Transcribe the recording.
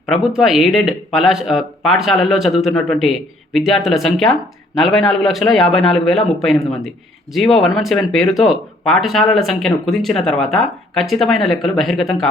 ప్రభుత్వ ఎయిడెడ్ పాఠశాలల్లో చదువుతున్నటువంటి విద్యార్థుల సంఖ్య 44,54,038 మంది. జీవో 117 పేరుతో పాఠశాలల సంఖ్యను కుదించిన తర్వాత ఖచ్చితమైన లెక్కలు బహిర్గతం.